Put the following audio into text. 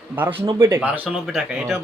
1290 টাকা। 1290 টাকা। এটা।